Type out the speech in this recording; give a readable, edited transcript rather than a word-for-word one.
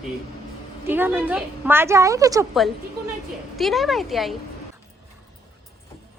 ती घालून जा. माझी आहे की चप्पल? ती नाही माहिती आई.